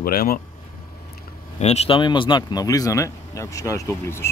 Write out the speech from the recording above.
Добре, ама иначе там има знак на влизане. Някой ще каже, що влизаш.